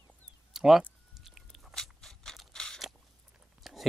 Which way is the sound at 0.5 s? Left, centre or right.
Centre.